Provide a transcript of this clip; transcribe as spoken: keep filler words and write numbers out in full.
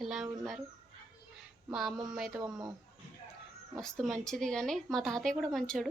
ఎలా ఉన్నారు? మా అమ్మమ్మ అయితే అమ్మో మస్తు మంచిది, కానీ మా తాతయ్య కూడా మంచోడు.